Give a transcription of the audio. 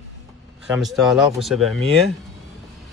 5700.